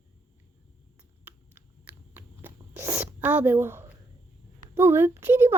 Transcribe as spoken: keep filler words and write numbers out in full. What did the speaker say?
아, 매워. 너 맵찔이.